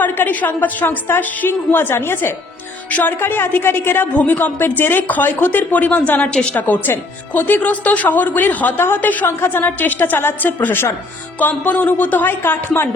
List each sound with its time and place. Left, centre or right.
0.0 s a woman's voice: left